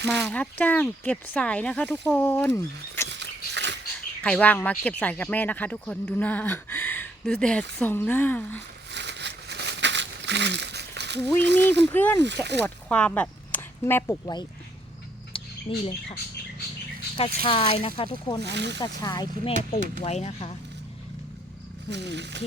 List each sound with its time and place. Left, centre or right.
0.1 s speech: centre
3.1 s dog: right
4.2 s speech: centre
8.9 s crumpling: right
11.4 s speech: right
11.9 s speech: centre
12.2 s speech: right
12.6 s speech: centre
15.3 s rodents: left
17.4 s speech: left
18.4 s speech: right
18.8 s speech: centre
19.7 s speech: left
21.8 s speech: right